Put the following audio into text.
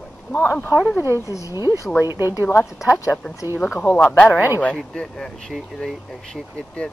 Well, and part of it is usually they do lots of touch-up, and so you look a whole lot better anyway. She did. It did.